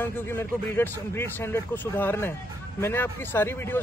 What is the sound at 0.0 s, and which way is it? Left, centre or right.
A man's voice, centre.